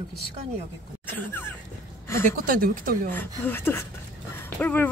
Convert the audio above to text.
여기 시간이 여기 있구나. 내 것도 아닌데 왜 이렇게 떨려? 빨리.